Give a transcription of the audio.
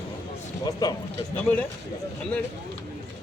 వస్తాం. అన్నాడు.